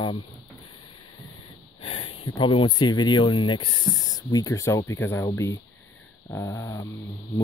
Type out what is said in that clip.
You probably won't see a video in the next week or so because I will be moving.